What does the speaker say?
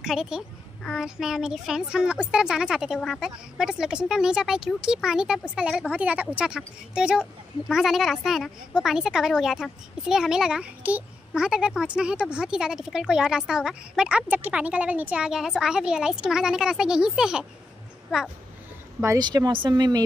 खड़े थे और मैं और मेरी फ्रेंड्स हम उस तरफ जाना चाहते थे वहाँ पर, बट उस लोकेशन पे हम नहीं जा पाए क्योंकि पानी तब उसका लेवल बहुत ही ज़्यादा ऊंचा था। तो जो वहाँ जाने का रास्ता है ना वो पानी से कवर हो गया था, इसलिए हमें लगा कि वहाँ तक अगर पहुँचना है तो बहुत ही ज़्यादा डिफिकल्ट कोई और रास्ता होगा। बट अब जबकि पानी का लेवल नीचे आ गया है, सो I have realise कि वहाँ जाने का रास्ता यहीं से है। वाह। बारिश के मौसम में।